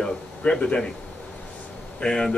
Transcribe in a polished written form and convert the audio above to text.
Grab the Denny. And